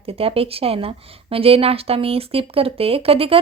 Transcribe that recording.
त्यापेक्षा आहे ना, म्हणजे नाश्ता मी स्किप करते कधी.